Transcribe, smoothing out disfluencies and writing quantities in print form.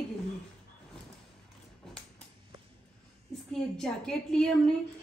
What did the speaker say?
इसकी एक जैकेट ली है हमने।